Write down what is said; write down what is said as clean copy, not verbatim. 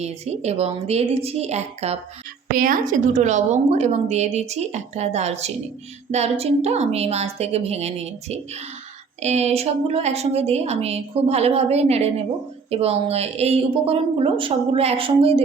নিয়েছি এবং দিয়ে দিচ্ছি 1 কাপ পেঁয়াজ, দুটো লবঙ্গ এবং দিয়ে দিচ্ছি একটা দারুচিনি। দারুচিনিটা আমি মাছ থেকে ভেঙে নিয়েছি। সবগুলো একসঙ্গে দিয়ে আমি খুব ভালোভাবে নেড়ে নেব এবং এই উপকরণগুলো সবগুলো একসঙ্গেই।